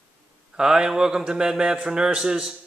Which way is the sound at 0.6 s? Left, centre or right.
Centre.